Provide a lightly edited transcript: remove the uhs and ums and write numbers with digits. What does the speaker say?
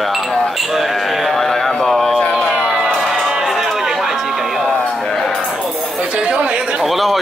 啊！喂，大家波。你都要影埋自己喎。最終係一定。我覺得可以。